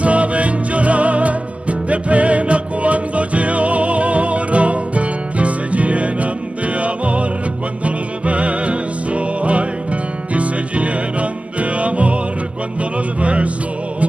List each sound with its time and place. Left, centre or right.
0.0 s music: right
13.2 s music: right